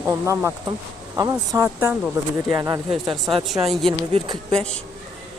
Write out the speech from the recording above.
Ondan baktım. Ama saatten de olabilir yani arkadaşlar. Saat şu an 21.45.